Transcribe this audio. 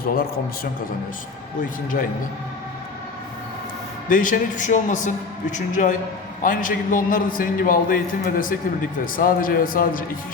Dolar komisyon kazanıyorsun. Bu ikinci ayında. Değişen hiçbir şey olmasın. Üçüncü ay. Aynı şekilde onlar da senin gibi aldığı eğitim ve destekle birlikte sadece ve sadece iki